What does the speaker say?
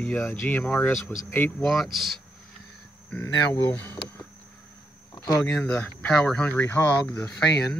The GMRS was 8 watts. Now we'll plug in the power hungry hog, the fan.